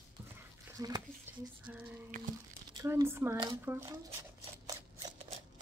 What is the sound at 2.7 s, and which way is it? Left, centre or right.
Speech, centre.